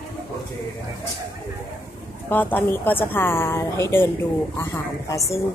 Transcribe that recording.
ก็ตอนนี้ก็จะพาให้เดินดูอาหารนะคะซึ่ง